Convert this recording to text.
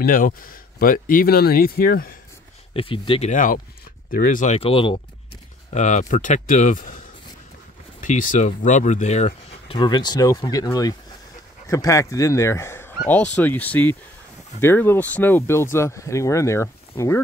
Me know. But even underneath here, if you dig it out, there is like a little protective piece of rubber there to prevent snow from getting really compacted in there. Also, you see very little snow builds up anywhere in there. And we're